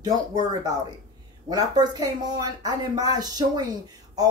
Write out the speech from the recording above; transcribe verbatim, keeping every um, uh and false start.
Don't worry about it. When I first came on, I didn't mind showing all.